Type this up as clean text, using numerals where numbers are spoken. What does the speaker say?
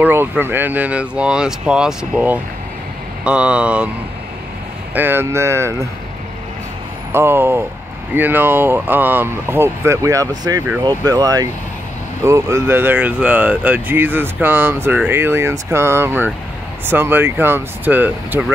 World from ending as long as possible. And then, oh, you know, hope that we have a savior. Hope that, like, oh, that there's a Jesus comes, or aliens come, or somebody comes to